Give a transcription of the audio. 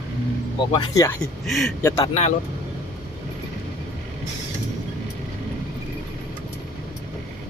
บอกว่า อย่าตัดหน้ารถ